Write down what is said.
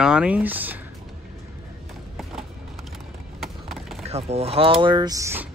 Johnny's. Couple of haulers.